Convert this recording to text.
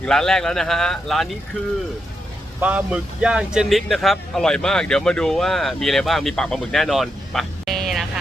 ถึงร้านแรกแล้วนะฮะ ร้านนี้คือ ปลาหมึกย่างเจนิดนะครับ อร่อยมาก เดี๋ยวมาดูว่ามีอะไรบ้าง มีปากปลาหมึกแน่นอน ไป นี่นะคะ